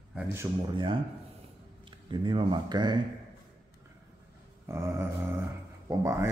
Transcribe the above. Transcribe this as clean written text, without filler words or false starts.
Nah, ini sumurnya. Ini memakai pompa air.